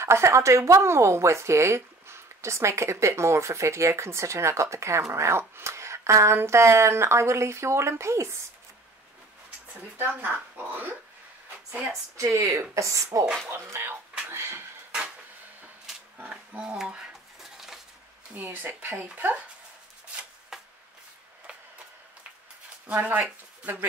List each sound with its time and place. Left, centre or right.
0.0 s speech: right
5.6 s a sound: right
6.3 s speech: right
9.9 s speech: right
12.2 s speech: right
12.7 s speech: right
13.5 s speech: right
14.3 s a sound: right
16.3 s a sound: right
16.7 s dishes: centre
18.3 s speech: right
22.9 s speech: right